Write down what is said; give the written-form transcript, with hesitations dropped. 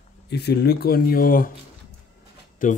If you look on your